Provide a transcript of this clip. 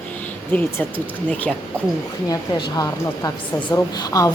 Дивіться, тут в них як кухня, теж гарно так все зроблено. А.